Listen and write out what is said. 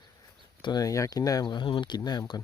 ตัวไหนอยากกินน้ำก็ให้มันกินน้ำก่อน